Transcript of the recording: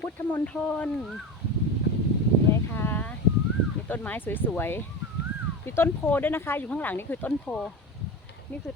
พุทธมณฑล เห็นไหมคะ มีต้นไม้สวยๆ มีต้นโพด้วยนะคะ อยู่ข้างหลังนี่คือต้นโพ นี่คือ